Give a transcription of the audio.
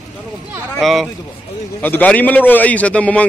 ꯑꯥꯎ꯫ ꯑꯗꯨ ꯒꯥꯔꯤ ꯑꯃ ꯂꯧꯔꯛꯑꯣ, ꯑꯩ ꯆꯠꯇ ꯃꯃꯥꯡ꯫